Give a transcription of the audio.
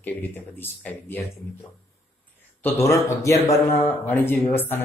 કેવી રીતે વધી શકાય વિદ્યાર્થી મિત્રો. તો ધોરણ 11-12ના વાણિજ્ય વ્યવસ્થાના.